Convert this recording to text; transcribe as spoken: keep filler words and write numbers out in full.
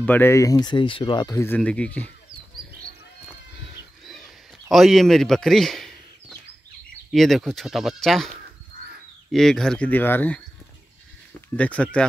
बड़े, यहीं से ही शुरुआत हुई ज़िंदगी की। और ये मेरी बकरी, ये देखो छोटा बच्चा, ये घर की दीवारें देख सकते हैं।